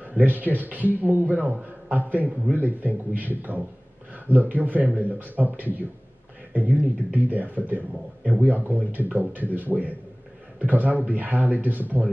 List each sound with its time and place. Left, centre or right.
0.1 s speech: right
2.6 s a man's voice: left
3.2 s speech: right
7.1 s speech: right